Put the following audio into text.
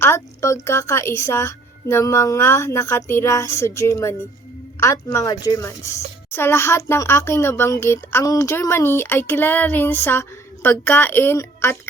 At pagkakaisa ng mga nakatira sa Germany at mga Germans. Sa lahat ng aking nabanggit, ang Germany ay kilala rin sa pagkain at